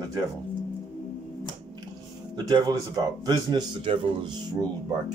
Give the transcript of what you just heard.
The devil. The devil is about business. The devil is ruled by